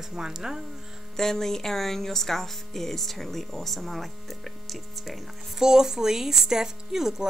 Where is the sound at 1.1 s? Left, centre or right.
Centre.